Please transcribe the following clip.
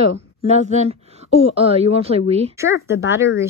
Oh, nothing. Oh, you want to play Wii? Sure, if the battery.